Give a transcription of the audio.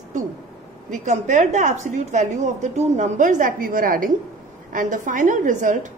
2. We compared the absolute value of the two numbers that we were adding, and the final result